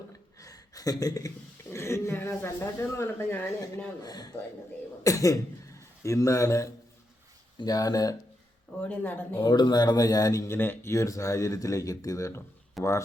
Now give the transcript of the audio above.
എന്നാണ് സന്തോഷം എന്ന് പറഞ്ഞപ്പോ ഞാൻ എന്നാ നോർത്തു എന്റെ ദൈവം. ഇന്നാണ് ഞാൻ ഓടി നടന്ന് ഓടി നടന്ന് ഞാനിങ്ങനെ ഈ ഒരു സാഹചര്യത്തിലേക്ക് എത്തിയത് കേട്ടോ.